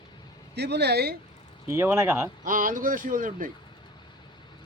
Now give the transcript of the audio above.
తీపున్నాయి. తీయవనగా. అందుకనే శివులు ఉంటున్నాయి.